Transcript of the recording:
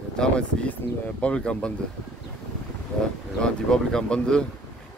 Damals, die hießen Bubblegum-Bande. Ja, wir waren die Bubblegum-Bande.